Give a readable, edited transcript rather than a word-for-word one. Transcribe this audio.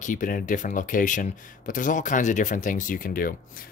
Keep it in a different location, but there's all kinds of different things you can do.